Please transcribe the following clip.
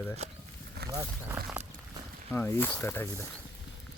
ಹಾಂ, ಈಗ ಸ್ಟಾರ್ಟ್ ಆಗಿದೆ.